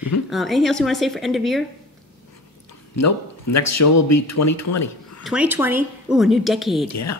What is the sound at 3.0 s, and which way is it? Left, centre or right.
Speech, left.